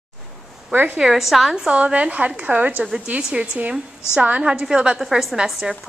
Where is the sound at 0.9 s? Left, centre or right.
Centre.